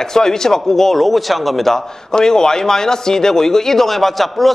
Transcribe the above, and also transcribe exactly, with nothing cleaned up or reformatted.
xy 위치 바꾸고 로그 취한 겁니다. 그럼 이거 y 마이너스 이 되고 이거 이동해봤자 플러스.